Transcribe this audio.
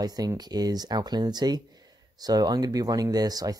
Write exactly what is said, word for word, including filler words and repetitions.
I think, is alkalinity. So I'm gonna be running this, I